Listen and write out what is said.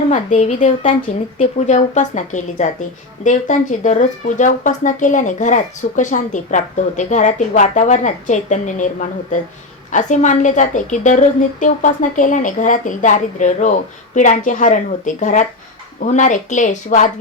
धर्मात देवी देवतांची नित्यपूजा उपासना केली जाते. देवतांची दररोज पूजा उपासना केल्याने घरात सुखशांती प्राप्त होते. घरातील वातावरणात चैतन्य निर्माण होते. असे मानले जाते की दररोज नित्य उपासना केल्याने घरातील दारिद्र्य, रोग, पीडांचे हरण होते. घरात होणारे क्लेश, वाद.